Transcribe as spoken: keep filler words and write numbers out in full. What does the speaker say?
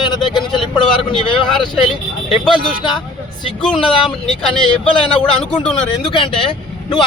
దగ్గర నుంచి ఇప్పటి వరకు నీ వ్యవహార శైలి ఎవ్వరు చూసినా సిగ్గు ఉన్నదా నీకు అనే ఎవ్వరైనా కూడా అనుకుంటున్నారు. ఎందుకంటే నువ్వు.